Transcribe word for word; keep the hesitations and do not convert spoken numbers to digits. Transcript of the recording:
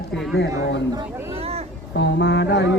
เจนแน่นอน ต่อมาได้